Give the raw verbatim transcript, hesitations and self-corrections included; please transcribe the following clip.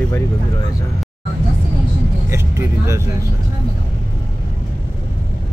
वरिपरि घुमिरहेछ। ST reserve रहेछ।